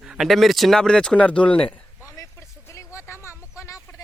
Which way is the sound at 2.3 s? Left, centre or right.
Left.